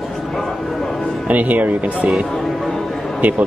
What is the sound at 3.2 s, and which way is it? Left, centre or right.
Speech, right.